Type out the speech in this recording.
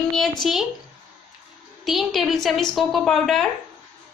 নিয়েছি, 3 টেবিল চামচ cocoa powder.